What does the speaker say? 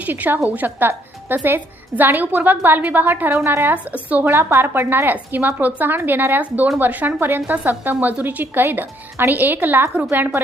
शिक्षा होऊ शकतात. तसेच जाणीवपूर्वक बालविवाह ठरवणाऱ्यास, सोहळा पार पडणाऱ्यास किंवा प्रोत्साहन देणाऱ्यास 2 वर्षांपर्यंत सक्त मजुरीची कैद आणि 1 लाख रुपयांपर्यंत.